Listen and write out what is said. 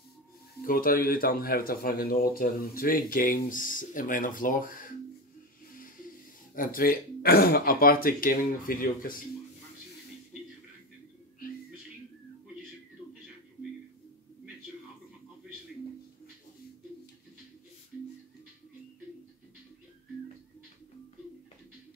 Ik hoop dat jullie dan hebben ervan genoten. Twee games in mijn vlog. En twee aparte gaming video's. Misschien moet je ze toch eens uitproberen. Mensen houden van afwisseling.